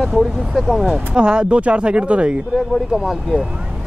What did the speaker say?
थोड़ी सी इससे कम है। हाँ, 2-4 सेकंड तो रहेगी। ब्रेक बड़ी कमाल की है।